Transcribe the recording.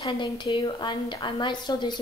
Tending to, and I might still do some.